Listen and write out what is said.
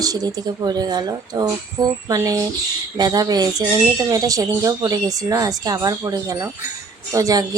সিঁড়ি থেকে পড়ে গেল, তো খুব মানে ব্যথা পেয়েছে। এমনি তো মেয়েটা সেদিনকেও পড়ে গেছিলো, আজকে আবার পড়ে গেল। তো যাক।